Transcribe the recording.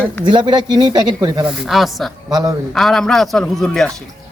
জিলাপিটা কিনি প্যাকেট করে ফেলা দিই। আচ্ছা ভালো হবে। আর আমরা চল হুজুর লিয়ে আসি।